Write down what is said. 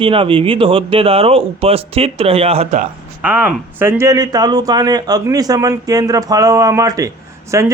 વિવિધ હોદ્દેદારો ઉપસ્થિત રહ્યા હતા. આમ સંજેલી તાલુકાને અગ્નિશમન કેન્દ્ર ફાળવવા માટે.